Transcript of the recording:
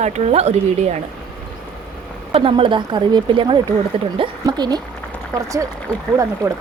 ആയിട്ടുള്ള ഒരു വീഡിയോ ആണ്. അപ്പം നമ്മളിതാ കറിവേപ്പിലയും കൂടെ ഇട്ട് കൊടുത്തിട്ടുണ്ട്. നമുക്കിനി കുറച്ച് ഉപ്പൂടെ അങ്ങോട്ട് കൊടുക്കാം.